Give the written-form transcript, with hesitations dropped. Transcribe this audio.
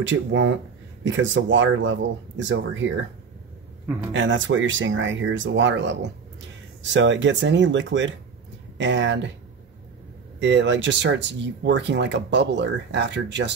Which it won't, because the water level is over here. And that's what you're seeing right here is the water level. So it gets any liquid and it like just starts working like a bubbler after just